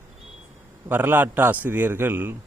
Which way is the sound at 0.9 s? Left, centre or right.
Right.